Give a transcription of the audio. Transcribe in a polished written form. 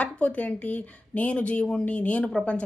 లేకపోతే ఏంటి, నేను జీవుణ్ణి, నేను ప్రపంచం.